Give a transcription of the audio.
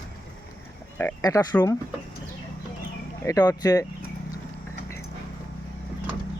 Attach room, এটা হচ্ছে।